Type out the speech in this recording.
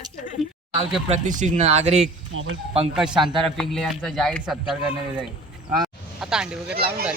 गावचे प्रतिष्ठित नागरिक पंकज शांताराम पिंगले यांचा जाहीर सत्कार करण्यात येत आहे. आता अंडी वगैरे लावून झाली.